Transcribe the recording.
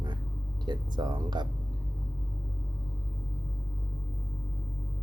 72กับ